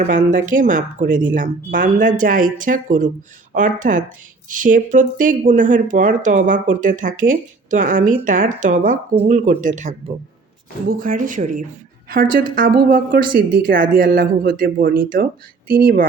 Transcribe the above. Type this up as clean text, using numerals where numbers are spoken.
বান্দাকে মাফ করে দিলাম, বান্দা যা ইচ্ছা করুক। অর্থাৎ সে প্রত্যেক গুনাহের পর তওবা করতে থাকে, তো আমি তার তওবা কবুল করতে থাকব। বুখারী শরীফ। হযরত আবু বকর সিদ্দিক রাদিয়াল্লাহু হতে বর্ণিত, তিনি।